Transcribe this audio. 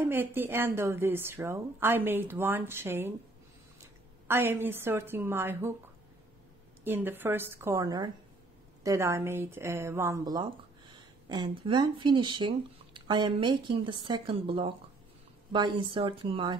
At the end of this row, I made one chain. I am inserting my hook in the first corner that I made one block, and when finishing, I am making the second block by inserting my